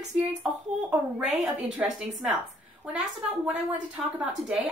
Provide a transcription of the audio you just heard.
Experience a whole array of interesting smells. When asked about what I wanted to talk about today,